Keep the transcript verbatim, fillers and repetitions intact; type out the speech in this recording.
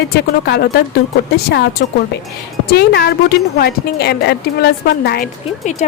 যে কোনো কালো দাগ দূর করতে সাহায্য করবে। Chain Arbutin whitening and antimelasma night cream, এটা।